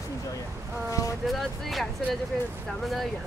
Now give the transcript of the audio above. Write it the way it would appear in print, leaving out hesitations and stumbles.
表演。我觉得最感谢的就是咱们的袁。